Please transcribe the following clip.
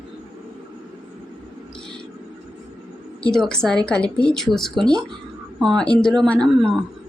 ఇది ఒకసారి కలిపి చూసుకుని ఇందులో మనం